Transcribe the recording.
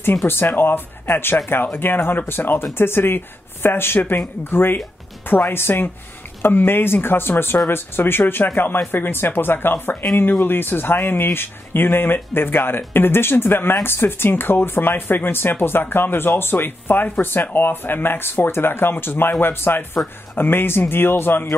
15% off at checkout. Again, 100% authenticity, fast shipping, great pricing, amazing customer service. So be sure to check out myfragrancesamples.com for any new releases, high-end niche, you name it, they've got it. In addition to that Max15 code for myfragrancesamples.com, there's also a 5% off at maxforte.com, which is my website for amazing deals on your